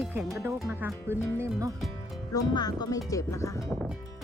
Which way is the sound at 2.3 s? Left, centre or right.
Centre.